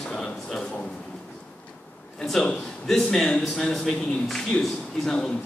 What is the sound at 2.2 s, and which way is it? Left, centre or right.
A man's voice, centre.